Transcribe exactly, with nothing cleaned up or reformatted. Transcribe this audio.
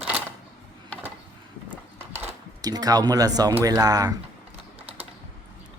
กินข้าวมื้อละสองเวลา